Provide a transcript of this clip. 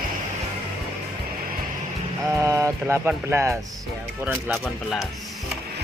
18 ya, ukuran 18.